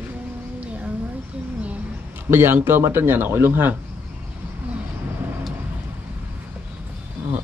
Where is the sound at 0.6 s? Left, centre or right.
Right.